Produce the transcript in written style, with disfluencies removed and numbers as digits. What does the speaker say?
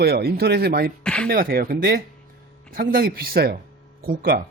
거예요. 인터넷에 많이 판매가 돼요. 근데 상당히 비싸요. 고가.